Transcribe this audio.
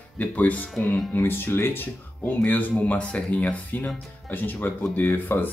Depois, com um estilete ou mesmo uma serrinha fina, a gente vai poder